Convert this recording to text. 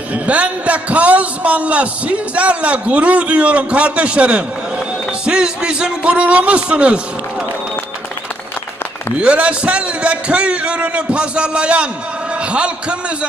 Ben de Kağızman'la sizlerle gurur duyuyorum kardeşlerim. Siz bizim gururumuzsunuz. Yöresel ve köy ürünü pazarlayan halkımıza.